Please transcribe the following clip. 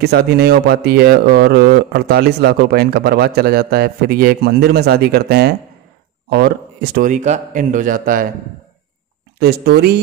की शादी नहीं हो पाती है और 48 लाख रुपए इनका बर्बाद चला जाता है। फिर ये एक मंदिर में शादी करते हैं और स्टोरी का एंड हो जाता है। तो स्टोरी।